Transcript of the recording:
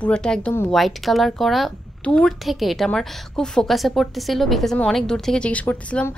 পুরোটা একদম white colour করা। দূর থেকে এটা আমার খুব ফোকাসে পড়তেছিল, because আমি অনেক দূর থেকে জিজ্ঞেস করতেছিলাম।